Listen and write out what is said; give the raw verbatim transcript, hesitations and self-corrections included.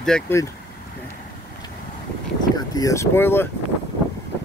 Deck lid. It's got the uh, spoiler.